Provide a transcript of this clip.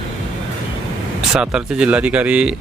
सातारचे जिल्हाधिकारी.